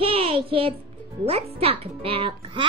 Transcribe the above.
Hey kids, let's talk about